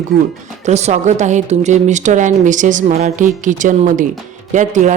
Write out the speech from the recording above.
गूळ. तर स्वागत आहे तुमचे मिस्टर अँड मिसेस मराठी किचनमध्ये. या तिळा.